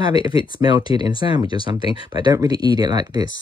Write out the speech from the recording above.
Have it if it's melted in a sandwich or something, but I don't really eat it like this.